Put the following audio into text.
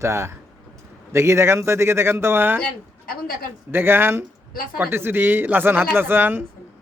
তা দেখি, দেখান তো, এদিকে দেখান তো মা। এখন দেখান। দেখান। কটি চুরি লাসান, হাত লাসান।